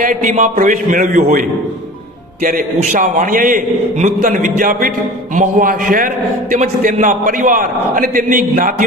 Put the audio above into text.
આઈઆઈટીમાં પ્રવેશ મેળવ્યો હોય ત્યારે ઉષા વાણિયાએ નૂતન વિદ્યાપીઠ, મહુવા શહેર તેમજ તેમના પરિવાર અને તેમની જ્ઞાતિ.